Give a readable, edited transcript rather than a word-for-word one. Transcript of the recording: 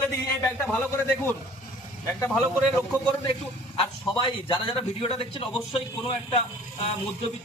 এই ব্যাগটা ভালো করে দেখুন, ব্যাগটা ভালো করে লক্ষ্য করুন একটু। আর সবাই যারা যারা ভিডিওটা দেখছেন অবশ্যই কোনো একটা মধ্যবিত্ত।